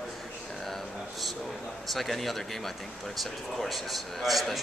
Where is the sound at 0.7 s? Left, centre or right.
Centre.